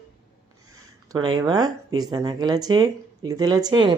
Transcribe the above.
થોડા એવા પિસ્તા નાખેલા છે, લીધેલા છે.